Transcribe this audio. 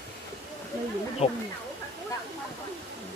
Hụt.